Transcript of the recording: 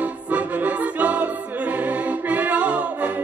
Sebe karczmy pijany.